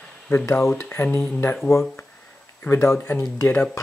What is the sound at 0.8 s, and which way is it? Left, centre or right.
Speech, left.